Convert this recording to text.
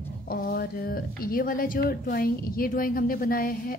और ये वाला जो ड्राइंग, ये ड्राइंग हमने बनाया है।